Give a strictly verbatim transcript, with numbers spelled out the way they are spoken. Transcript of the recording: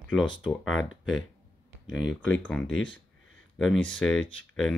Plus to add pair. Then you click on this. Let me search N.